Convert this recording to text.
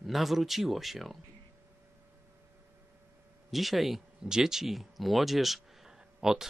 Nawróciło się. Dzisiaj dzieci, młodzież od